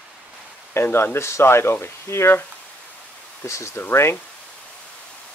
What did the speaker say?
And on this side over here, this is the ring.